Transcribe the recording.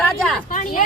રાજા.